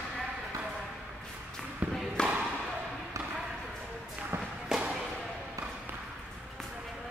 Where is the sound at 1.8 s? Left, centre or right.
Right.